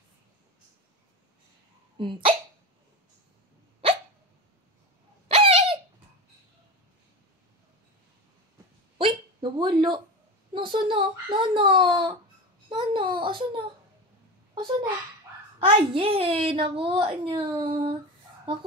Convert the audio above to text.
Ay! Ay! Ay! Uy! Nawala. Nasa na? Nana! Nana! Asa na? Asa na? Ay, yay! Nakuha niya. Ako.